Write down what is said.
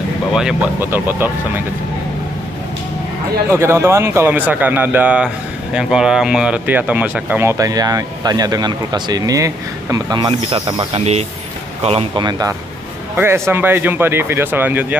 Di bawahnya buat botol-botol sama yang kecil. Oke teman-teman, kalau misalkan ada yang kurang mengerti atau misalkan mau tanya dengan kulkas ini, teman-teman bisa tambahkan di kolom komentar. Oke, sampai jumpa di video selanjutnya.